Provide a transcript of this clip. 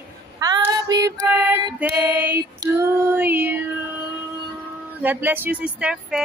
Happy birthday to you. God bless you, Sister Fe.